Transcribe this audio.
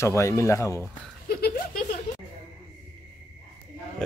সবাই মিলে খামো।